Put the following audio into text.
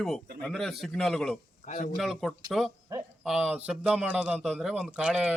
ಅಂದರೆ ಸಿಗ್ನಲ್ಗಳು, ಸಿಗ್ನಲ್ ಕೊಟ್ಟು ಶಬ್ದ ಮಾಡೋದಂತಂದರೆ ಒಂದು ಕಾಳೆ.